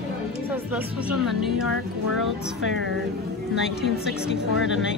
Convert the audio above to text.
It says this was in the New York World's Fair, 1964 to